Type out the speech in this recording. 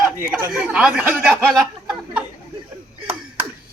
आज घालू द्या मला.